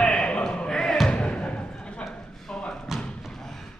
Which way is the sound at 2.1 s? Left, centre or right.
Left.